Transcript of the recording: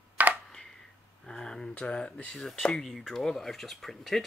And this is a 2U drawer that I've just printed.